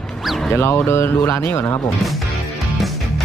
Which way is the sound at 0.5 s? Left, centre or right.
Left.